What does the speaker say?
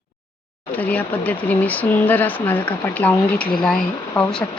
तर या पद्धतीने मी सुंदर असं माझं कपाट लावून घेतलेलं आहे, पाहू शकता.